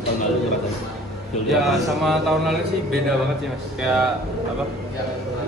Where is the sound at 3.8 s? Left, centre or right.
Centre.